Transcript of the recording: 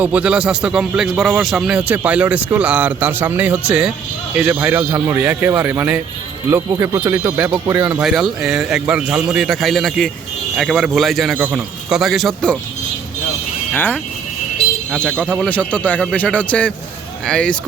উপজেলা স্বাস্থ্য কমপ্লেক্স বরাবর সামনে হচ্ছে পাইলট স্কুল, আর তার সামনেই হচ্ছে এই যে ভাইরাল ঝালমুড়ি। একেবারে মানে লোকমুখে প্রচলিত ব্যাপক পরিমাণ ভাইরাল। একবার ঝালমুড়ি এটা খাইলে নাকি একেবারে ভোলাই যায় না কখনো। কথা কি সত্য? হ্যাঁ, আচ্ছা, কথা বলে সত্য। তো এখন বিষয়টা হচ্ছে স্কুল।